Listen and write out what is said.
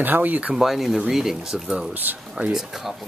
And how are you combining the readings of those? Are you?